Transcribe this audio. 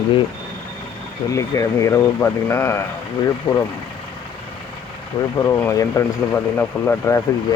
வெள்ளிக்கிழமை இரவு பார்த்திங்கன்னா விழுப்புரம் என்ட்ரன்ஸில் பார்த்திங்கன்னா ஃபுல்லாக டிராஃபிக்.